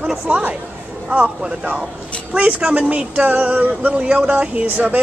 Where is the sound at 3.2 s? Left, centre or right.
Right.